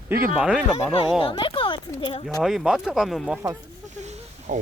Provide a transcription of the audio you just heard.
이게 10,000원인가 10,000원. 넘을 것 같은데요. 야, 이 마트 가면 뭐 한.